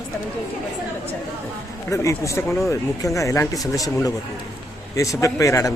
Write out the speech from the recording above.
70-80% వచ్చారు. మేడం, ఈ పుస్తకంలో ముఖ్యంగా ఎలాంటి సందేశం ఉండబోతుంది? ఏ సబ్జెక్ట్ పై రాయడం?